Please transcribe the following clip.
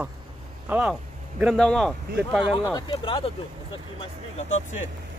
Olha lá, ó. Grandão lá, ó. Preparando lá, ó. Tá quebrada, Joe. Essa aqui, mas se liga, top pra você.